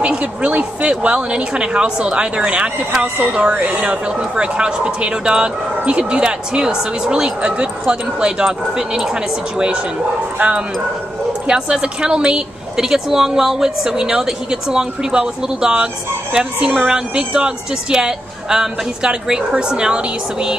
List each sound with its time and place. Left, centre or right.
0.0 s a woman's voice: right
10.4 s speech: right
11.4 s a woman's voice: centre